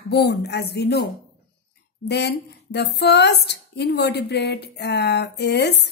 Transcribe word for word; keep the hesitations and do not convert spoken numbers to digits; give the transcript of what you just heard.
Bone, as we know. Then the first invertebrate uh, is